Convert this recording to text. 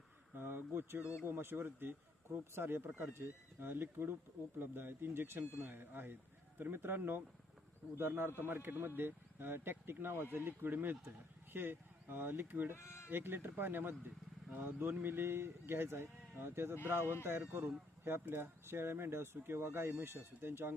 गोचिड व गोमाशीवरती खूप सारे प्रकारचे लिक्विड उपलब्ध आहेत, इंजेक्शन पण आहेत. तर मित्रांनो, उदाहरणार्थ मार्केटमध्ये टॅक्टिक नावाचं लिक्विड मिळतं. हे लिक्विड 1 लिटर पाण्यामध्ये 2 मिली घ्यायचं आहे. त्याचं द्रावण तयार करून हे आपल्या शेळ्या मेंढ्या असो किंवा गाई म्हशी असो त्यांच्या.